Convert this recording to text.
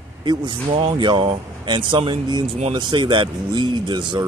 It was wrong, y'all. And some Indians want to say that we deserve.